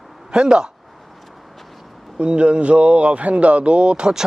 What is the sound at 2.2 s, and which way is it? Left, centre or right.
Speech, right.